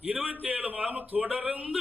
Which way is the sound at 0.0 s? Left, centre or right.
Right.